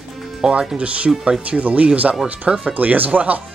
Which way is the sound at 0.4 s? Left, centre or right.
Right.